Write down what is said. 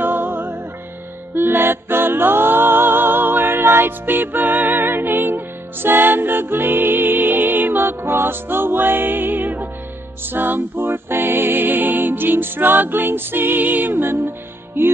Shore. Let the lower lights be burning, send a gleam across the wave. Some poor fainting, struggling seaman.